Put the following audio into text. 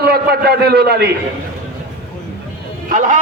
Akbar দাদিলুল Ali.